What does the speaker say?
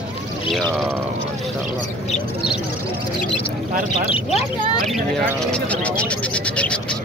یا ماشاءاللہ۔ یا۔